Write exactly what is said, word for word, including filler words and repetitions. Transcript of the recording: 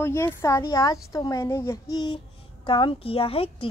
तो ये सारी आज तो मैंने यही काम किया है।